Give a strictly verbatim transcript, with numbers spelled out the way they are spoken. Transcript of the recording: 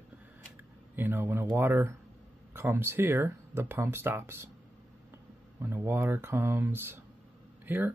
You know, when the water comes here, the pump stops. When the water comes here,